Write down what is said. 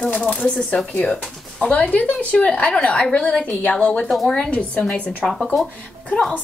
This is so cute. Although I do think she would, I don't know, I really like the yellow with the orange. It's so nice and tropical. Could have also